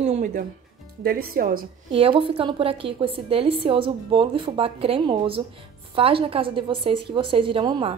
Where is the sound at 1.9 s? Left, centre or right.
Right.